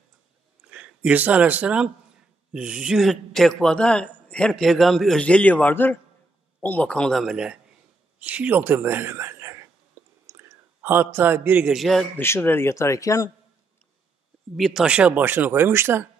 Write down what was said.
İsa Aleyhisselam zühd tekvada her peygamber özelliği vardır. O makamda böyle. Hiç yoktu böyle böyle. Hatta bir gece dışarıda yatarken bir taşa başını koymuş da.